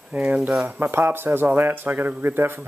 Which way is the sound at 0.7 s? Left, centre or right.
Right.